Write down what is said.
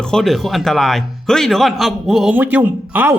โคตรเดือดโคตรอันตราย เฮ้ย เดี๋ยวก่อน เอาโอ้เมื่อกี้ผมเอ้า